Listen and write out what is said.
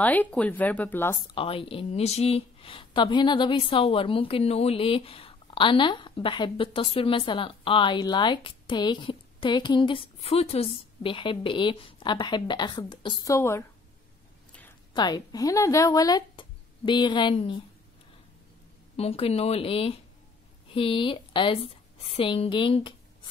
Like وال verb plus ing. طب هنا ده بيصور، ممكن نقول إيه؟ أنا بحب التصوير مثلا، I like taking photos. بيحب إيه؟ أنا بحب اخد الصور. طيب هنا ده ولد بيغني، ممكن نقول إيه؟ He is singing.